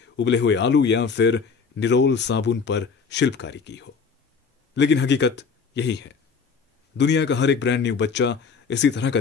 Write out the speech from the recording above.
उबले हुए आलू या फिर निरोल साबुन पर शिल्पकारी की हो। लेकिन हकीकत यही है, दुनिया का हर एक ब्रांड न्यू बच्चा इसी तरह का।